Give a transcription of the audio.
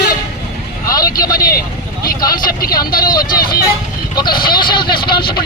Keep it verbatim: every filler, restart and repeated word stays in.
ఆరోగ్యం అనే ఈ కాన్సెప్ట్కి అందరూ వచ్చేసి ఒక సోషల్ రెస్పాన్సిబిలిటీ.